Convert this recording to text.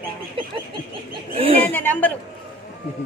నేనే నెంబరు.